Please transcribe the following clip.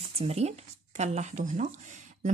التمرين كنلاحظوا هنا.